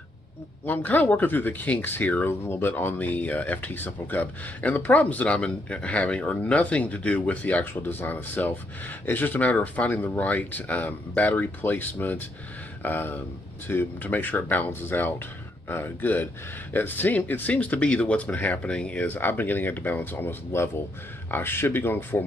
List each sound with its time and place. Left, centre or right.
0.7 s speech: left
2.2 s speech: left